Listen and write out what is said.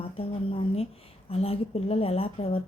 వాతావరణాన్ని అలాగే పిల్లలు ఎలా.